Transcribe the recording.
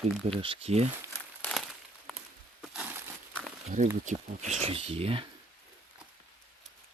Підбережки. Грибики поки що є.